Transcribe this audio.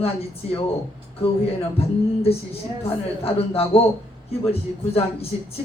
있지요. 그 후에는 반드시 심판을 따른다고 히브리서 9장 27.